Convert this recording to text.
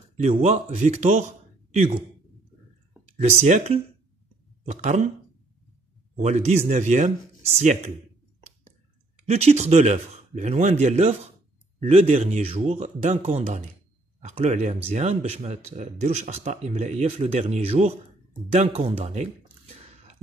اللي هو فيكتور هوغو. Le siècle، القرن، هو le 19e siècle. Le titre de l'œuvre، العنوان ديال l'œuvre، Le dernier jour d'un condamné. عقلوا عليها مزيان باش ما ديروش أخطاء املائيه في Le dernier jour d'un condamné.